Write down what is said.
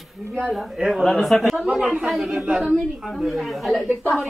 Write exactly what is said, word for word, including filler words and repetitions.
يلا. إيه والله. طمني عن حالك انت، طمني. الحمد لله. هلا بدك تطمني.